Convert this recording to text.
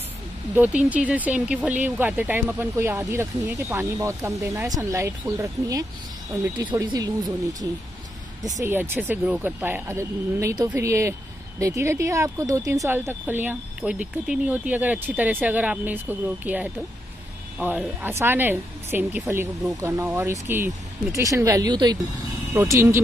2-3 चीज़ें सेम की फली उगाते टाइम अपन को याद ही रखनी है कि पानी बहुत कम देना है, सनलाइट फुल रखनी है और मिट्टी थोड़ी सी लूज़ होनी चाहिए जिससे ये अच्छे से ग्रो कर पाए। नहीं तो फिर ये देती रहती है आपको 2-3 साल तक फलियाँ, कोई दिक्कत ही नहीं होती अगर अच्छी तरह से अगर आपने इसको ग्रो किया है तो। और आसान है सेम की फली को ग्रो करना और इसकी न्यूट्रिशन वैल्यू तो प्रोटीन की।